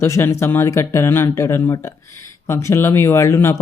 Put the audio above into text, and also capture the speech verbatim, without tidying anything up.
సంతోషాన్ని సమాధి కట్టానని అంటాడనమాట. ఫంక్షన్లో మీ వాళ్ళు నా.